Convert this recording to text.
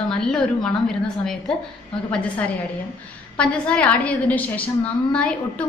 നല്ലൊരു മണം വരുന്ന സമയത്ത് നമുക്ക് പഞ്ചസാര ആഡ് ചെയ്യാം. പഞ്ചസാര ആഡ് ചെയ്തതിന് ശേഷം നന്നായി ഒട്ടും